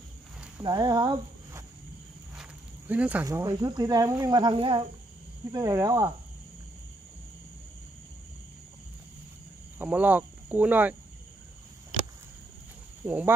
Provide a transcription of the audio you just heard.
ไหนครับ เฮ้ยนั่นสันมาวะ ใส่ชุดสีแดงมันวิ่งมาทางเนี้ยพี่ไปไหนแล้วอ่ะ เอามาหลอกกูหน่อย ห่วงบ้าน